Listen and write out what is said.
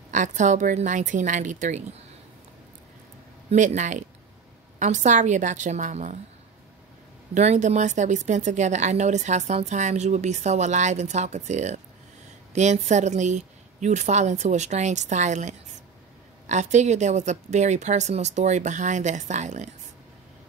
October 1993. Midnight. I'm sorry about your mama. During the months that we spent together, I noticed how sometimes you would be so alive and talkative. Then suddenly, you would fall into a strange silence. I figured there was a very personal story behind that silence.